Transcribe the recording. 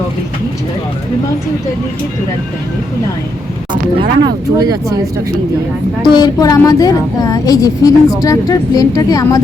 Goggle खींचकर विमान से उतरने के तुरंत पहले फुलाएं। দাঁড়া না, চলে যাচ্ছে ইনস্ট্রাকশন দিয়ে। তো এরপর আমাদের এই যে ফিল্ড ইনস্ট্রাক্টর প্লেনটাকে আমাদের।